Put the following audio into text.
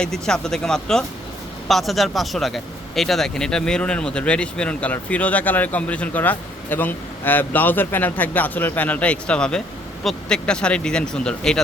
দিচ্ছে আপনাদেরকে মাত্র 5500 টাকায়। এটা দেখেন, এটা মেরুনের মধ্যে radish maroon colour, ফিরোজা কালারের কম্বিনেশন করা এবং ব্লাউজের প্যানেল থাকবে, আঁচলের প্যানেলটা এক্সট্রাভাবে। প্রত্যেকটা শাড়ির ডিজাইন সুন্দর। এটা।